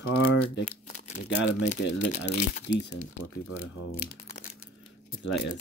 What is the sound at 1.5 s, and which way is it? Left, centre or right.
Speech, left.